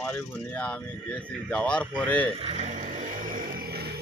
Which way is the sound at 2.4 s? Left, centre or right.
Right.